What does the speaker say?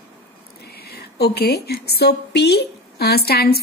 Okay, so P stands